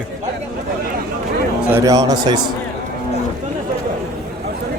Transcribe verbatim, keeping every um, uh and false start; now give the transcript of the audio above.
சரியான சைஸ்.